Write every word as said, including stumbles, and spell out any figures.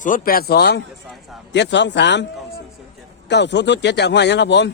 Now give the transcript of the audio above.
ศูนย์แปดสอง เจ็ดสองสาม เก้าศูนย์ศูนย์เจ็ดจากห้อยยังครับผม